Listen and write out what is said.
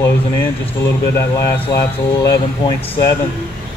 Closing in just a little bit. That last lap's 11.7.